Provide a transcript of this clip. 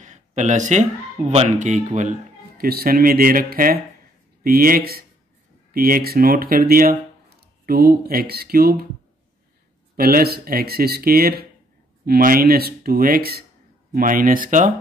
Plus 1 के equal. Question में दे रखा है px, px note कर दिया, 2x cube plus x square minus 2x minus का।